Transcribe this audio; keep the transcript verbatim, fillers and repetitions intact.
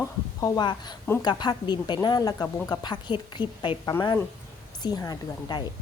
เพราะว่าบุ๋มก็พักดินไปนานแล้วก็บุ๋มก็พักเฮ็ดคลิปไปประมาณ สี่ห้า เดือนได้